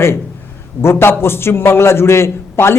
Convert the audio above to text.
গোটা পশ্চিমবাংলা জুড়ে পালি।